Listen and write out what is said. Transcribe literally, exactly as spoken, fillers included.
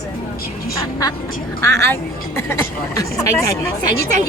아, 아. 자기, 자기, 자기, 자기.